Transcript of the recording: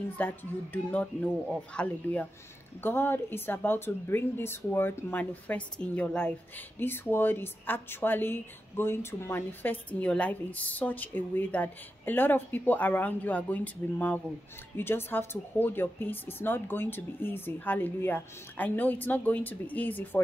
That you do not know of. Hallelujah. God is about to bring this word manifest in your life. This word is actually going to manifest in your life in such a way that a lot of people around you are going to be marveled. You just have to hold your peace. It's not going to be easy. Hallelujah. I know it's not going to be easy for